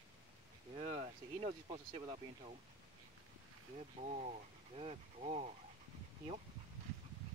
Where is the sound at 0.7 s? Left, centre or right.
Right.